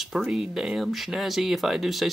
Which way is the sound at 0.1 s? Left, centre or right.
Centre.